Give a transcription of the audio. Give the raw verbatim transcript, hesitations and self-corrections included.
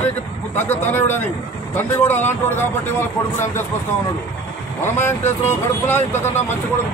తగ్గ తనయుడని, తండ్రి కూడా అలాంటి వాడు కాబట్టి వాళ్ళ కొడుకుని వెనకేసుకొస్తా ఉన్నాడు. వనమా వెంకటేశ్వరరావు కడుపున ఇంతకన్నా మంచి కొడుకు.